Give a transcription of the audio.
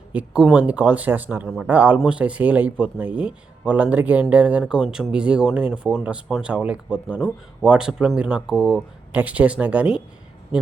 ఎక్కువ మంది కాల్స్ చేస్తున్నారు అనమాట. ఆల్మోస్ట్ అవి సేల్ అయిపోతున్నాయి. వాళ్ళందరికీ ఏంటంటే కనుక కొంచెం బిజీగా ఉండి నేను ఫోన్ రెస్పాన్స్ అవ్వలేకపోతున్నాను. వాట్సాప్లో మీరు నాకు టెక్స్ట్ చేసినా కానీ. నేను.